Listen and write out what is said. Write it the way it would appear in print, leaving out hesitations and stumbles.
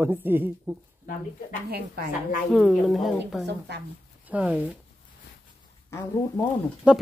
สี มันแห้งไป มันแห้งไป ส้มตำ ใช่ เอารูดโม่หนู